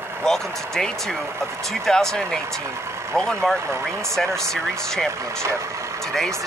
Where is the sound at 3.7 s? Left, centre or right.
Right.